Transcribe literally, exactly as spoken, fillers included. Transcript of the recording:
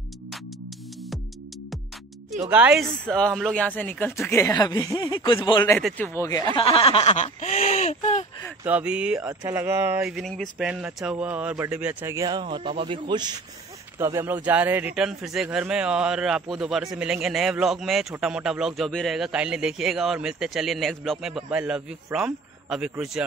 तो गाइस हम लोग यहाँ से निकल चुके हैं अभी। कुछ बोल रहे थे चुप हो गया। तो अभी अच्छा लगा, इवनिंग भी स्पेंड अच्छा हुआ और बर्थडे भी अच्छा गया और पापा भी खुश। तो अभी हम लोग जा रहे हैं रिटर्न फिर से घर में और आपको दोबारा से मिलेंगे नए व्लॉग में। छोटा मोटा व्लॉग जो भी रहेगा काइंडली देखिएगा और मिलते चलिए नेक्स्ट व्लॉग में। Bye, love you from Avi Cruiser.